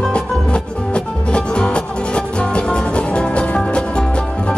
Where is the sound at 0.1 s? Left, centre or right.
Centre.